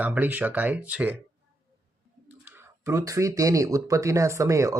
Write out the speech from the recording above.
સાંભળી શકાય છે. પૃથ્વી તેની ઉત્પત્તિના સમયે.